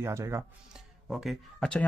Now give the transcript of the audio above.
आ जाएगा। ओके, अच्छा।